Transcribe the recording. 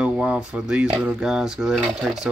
While for these little guys because they don't take so